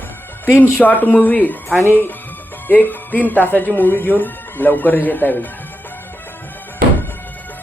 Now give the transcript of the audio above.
तीन short movie आणि एक 3 तासाची मूवी घेऊन लवकरच येत आहे भाई.